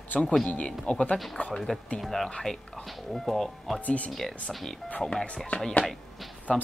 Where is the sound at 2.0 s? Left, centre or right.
Centre.